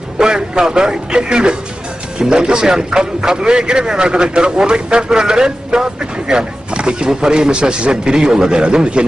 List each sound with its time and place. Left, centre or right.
0.2 s a man's voice: centre